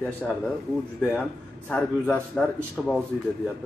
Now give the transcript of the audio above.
Yashardi. U judayam sarguzashtlar ishqibozi edi deyapti.